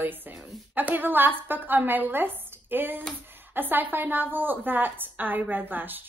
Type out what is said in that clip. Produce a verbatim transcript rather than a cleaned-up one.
Soon. Okay, the last book on my list is a sci-fi novel that I read last